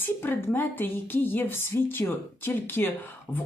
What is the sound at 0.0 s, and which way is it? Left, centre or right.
Speech, left.